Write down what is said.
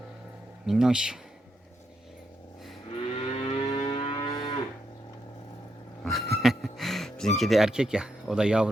Minnoş. Bizimki de erkek ya. O da yavru.